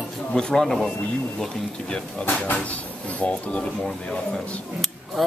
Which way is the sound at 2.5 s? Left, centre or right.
Left.